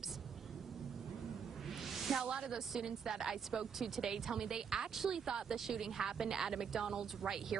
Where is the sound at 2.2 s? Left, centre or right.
Right.